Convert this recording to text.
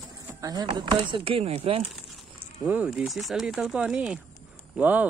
I have the toys again, my friend. Oh, this is a little pony. Wow.